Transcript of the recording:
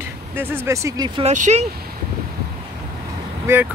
This is basically Flushing, where